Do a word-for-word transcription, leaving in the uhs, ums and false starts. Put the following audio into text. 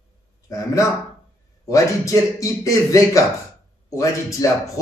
فهمنا؟ وغادي دير I P v quatre وغادي دير.